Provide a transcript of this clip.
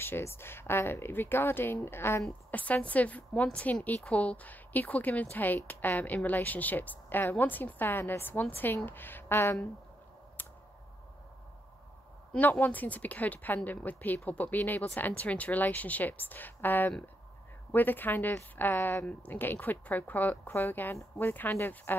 Regarding a sense of wanting equal give and take in relationships, wanting fairness, wanting not wanting to be codependent with people, but being able to enter into relationships with a kind of, and getting quid pro quo again, with a kind of